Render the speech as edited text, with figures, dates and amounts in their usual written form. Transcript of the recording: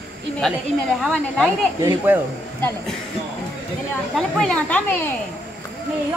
Y me dejaba en el aire. Yo sí puedo. Dale. Dale pues, levantame. Me dijo.